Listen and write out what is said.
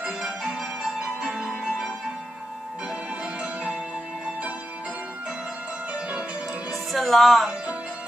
Salam.